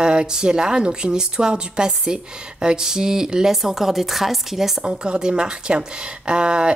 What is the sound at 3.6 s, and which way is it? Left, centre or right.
Speech, centre.